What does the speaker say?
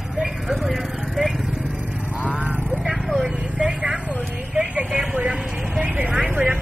Ký, 15 ngàn ký. Củ sắn 10 ngàn ký, 8 10 ngàn ký, xà keo 15 ngàn ký, xoài thái 15.